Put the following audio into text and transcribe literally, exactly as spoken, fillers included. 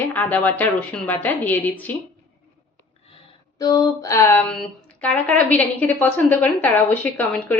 আদা বাটা, রসুন বাটা দিয়ে দিচ্ছি। তো কারা কারা বিরিয়ানি খেতে পছন্দ করেন তারা অবশ্যই কমেন্ট করে।